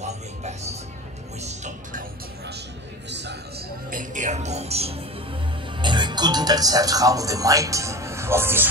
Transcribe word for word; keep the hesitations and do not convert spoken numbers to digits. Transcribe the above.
One week passed. We stopped counting Russian missiles and air bombs. And we couldn't accept how the mighty of this.